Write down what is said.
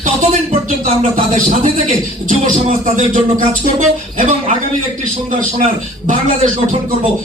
ততদিন পর্যন্ত আমরা তাদের সাথে থেকে যুব সমাজ তাদের জন্য কাজ করব এবং আগামীর একটি সুন্দর সোনার বাংলাদেশ গঠন করব।